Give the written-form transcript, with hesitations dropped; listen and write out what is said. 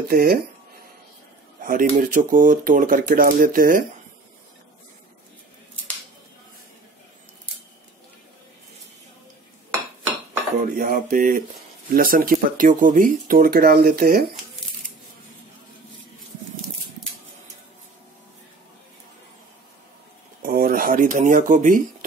देते हैं। हरी मिर्चों को तोड़ करके डाल देते हैं। और यहाँ पे लहसुन की पत्तियों को भी तोड़ के डाल देते हैं। और हरी धनिया को भी।